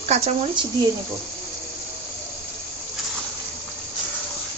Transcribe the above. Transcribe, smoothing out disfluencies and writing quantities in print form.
কাঁচামরিচ দিয়ে নেব।